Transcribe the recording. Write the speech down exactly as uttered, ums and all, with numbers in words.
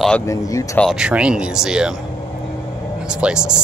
Ogden, Utah Train Museum. This place is